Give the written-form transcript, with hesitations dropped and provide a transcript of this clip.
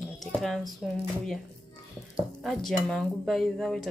Nga tekansumbuya. Ajja mangu, by the way.